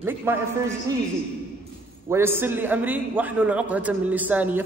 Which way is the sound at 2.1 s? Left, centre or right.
Centre.